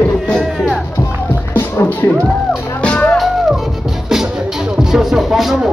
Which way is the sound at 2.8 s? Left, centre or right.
Centre.